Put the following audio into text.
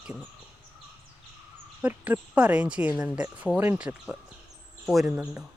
ഒരു trip arrange ചെയ്യുന്നുണ്ട്, foreign trip, പോരുന്നുണ്ടോ?